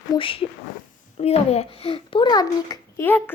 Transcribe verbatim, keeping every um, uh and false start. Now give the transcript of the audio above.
Musi... Widzowie, poradnik, jak.